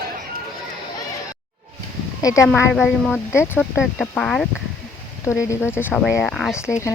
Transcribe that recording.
এটা মারবাড়ির মধ্যে ছোট্ট একটা পার্ক তো রেডি করেছে, সবাই আসলে এখানে।